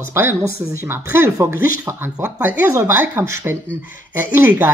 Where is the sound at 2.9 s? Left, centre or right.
Right.